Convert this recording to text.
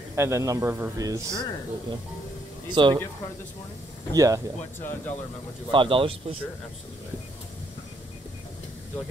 And then number of reviews. Sure. Yeah. You said a gift card this morning? Yeah. What dollar amount would you like? $5, please. Sure, absolutely. Would you like